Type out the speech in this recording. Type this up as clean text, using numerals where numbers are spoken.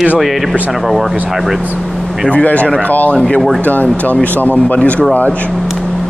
Easily 80% of our work is hybrids. If you guys are going to call and get work done, tell them you saw them on Bundy's Garage.